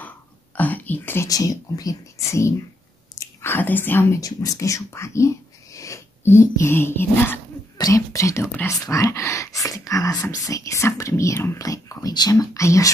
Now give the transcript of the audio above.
I trećoj obljetnici HDZ-a Međimurske županije. I jedna predobra stvar, slikala sam se sa premijerom Plenkovićem, a još